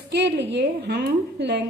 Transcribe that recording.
इसके लिए हम लेंगे।